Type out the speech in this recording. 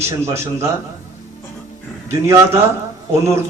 İşin başında dünyada onurlu.